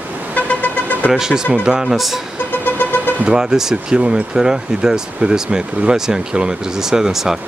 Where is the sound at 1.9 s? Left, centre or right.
Centre.